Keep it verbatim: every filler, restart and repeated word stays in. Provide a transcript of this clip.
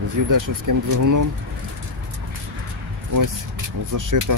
З юдешевським двигуном. Ось зашита.